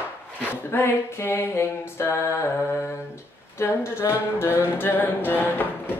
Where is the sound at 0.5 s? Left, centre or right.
Left.